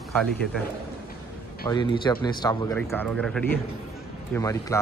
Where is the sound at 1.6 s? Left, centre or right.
Centre.